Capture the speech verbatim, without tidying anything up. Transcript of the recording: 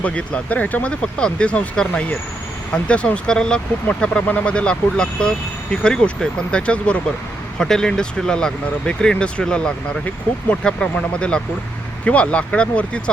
बघितला तर ह्याच्यामध्ये फक्त अंत्यसंस्कार नाही आहेत. अंत्यसंस्काराला खूप मोठ्या प्रमाणामध्ये लाकूड लागतं ही खरी गोष्ट आहे, पण त्याच्याचबरोबर हॉटेल इंडस्ट्रीला लागणारं, बेकरी इंडस्ट्रीला लागणारं हे खूप मोठ्या प्रमाणामध्ये लाकूड किंवा लाकडांवरती.